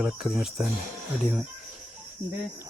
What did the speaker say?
ഒക്കെ നിർത്താൻ അടിയിൽ നിന്ന്.